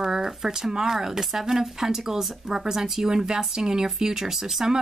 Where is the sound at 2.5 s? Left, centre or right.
Right.